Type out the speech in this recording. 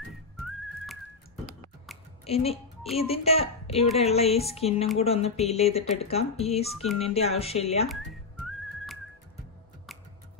ഇനി ഇതിന്റെ ഇവിടെയുള്ള ഈ സ്കിന്നും കൂടെ ഒന്ന് പീൽ ചെയ്തിട്ടെടുക്കാം. ഈ സ്കിന്നിന്റെ ആവശ്യമില്ല.